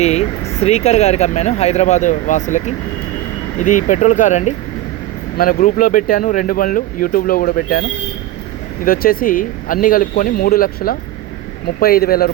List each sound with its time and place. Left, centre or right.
0.0 s speech: left